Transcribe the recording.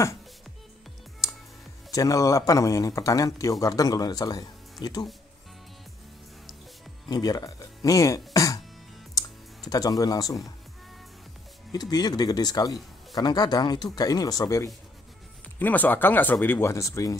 Channel apa namanya ini, pertanian Tio Garden kalau tidak salah ya. Itu ini biar ini kita contohin langsung. Itu bijinya gede-gede sekali. Kadang-kadang itu kayak ini loh, strawberry. Ini masuk akal nggak strawberry buahnya seperti ini?